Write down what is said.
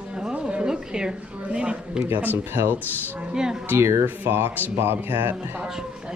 Oh, look here. Nini. We got some pelts. Yeah. Deer, fox, bobcat.